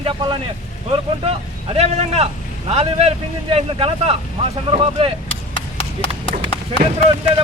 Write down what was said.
చెప్పాలని కోరుకుంటూ, అదేవిధంగా 4000 పింఛన్ చేసిన ఘనత మా చంద్రబాబుదే. చరిత్ర ఉండేది.